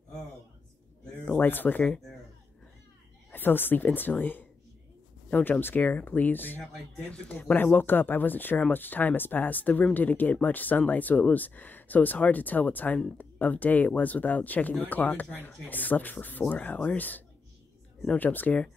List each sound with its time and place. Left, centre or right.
1.4 s speech: left
3.3 s a woman's voice: left